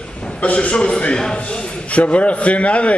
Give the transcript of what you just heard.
Пошли, що ви стоїте? Щоб розтинали.